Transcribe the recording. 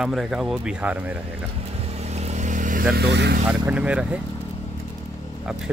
काम रहेगा वो बिहार में रहेगा। इधर 2 दिन झारखंड में रहे, अब फिर।